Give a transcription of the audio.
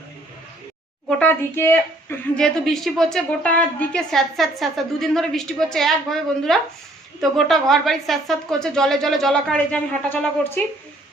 গোটা দিকে যেহেতু বৃষ্টি পড়ছে, গোটা দিকে স্যাঁত স্যাঁত স্যাঁত স্যাঁত, দুদিন ধরে বৃষ্টি পড়ছে একভাবে বন্ধুরা। তো গোটা ঘর বাড়ি স্যাঁত স্যাঁত করছে, জলে জলে জলাকার। এই যে আমি হাঁটাচলা করছি।